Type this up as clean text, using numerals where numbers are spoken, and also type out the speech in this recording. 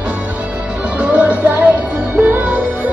กลัวใจจะลึก